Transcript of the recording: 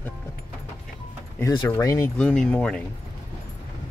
It is a rainy, gloomy morning.